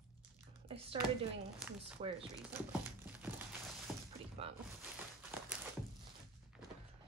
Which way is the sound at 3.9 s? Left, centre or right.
Centre.